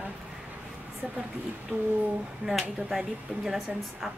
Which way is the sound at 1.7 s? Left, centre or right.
Right.